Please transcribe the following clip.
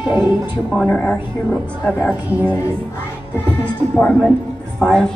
Day to honor our heroes of our community, the police department, the